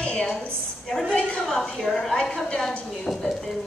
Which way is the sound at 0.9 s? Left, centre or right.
Centre.